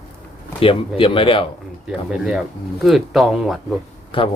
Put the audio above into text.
เตรียมไว้แล้ว เตรียมไว้แล้ว คือต่องวดโลด ครับ